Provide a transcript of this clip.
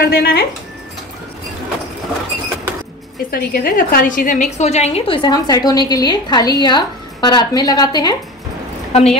कर देना है। इस तरीके से जब सारी चीज़ें मिक्स हो जाएंगी तो इसे हम सेट होने के लिए थाली या परात में लगाते हैं। हमने ये